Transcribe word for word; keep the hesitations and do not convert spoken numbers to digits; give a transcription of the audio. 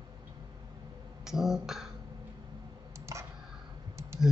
Так.